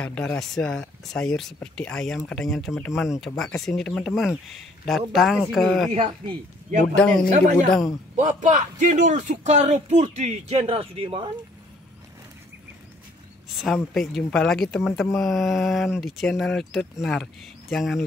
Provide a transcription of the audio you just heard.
Ada rasa sayur seperti ayam katanya teman-teman. Coba ke sini teman-teman. Datang ke Budeng ini di Budeng. Bapak Jenderal Soekarno Putri Jenderal Sudirman. Sampai jumpa lagi teman-teman di channel Tutnar. Jangan